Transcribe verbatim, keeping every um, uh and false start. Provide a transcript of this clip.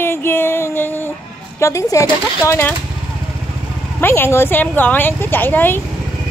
Cho tiếng xe cho khách coi nè. Mấy ngàn người xem rồi, em cứ chạy đi.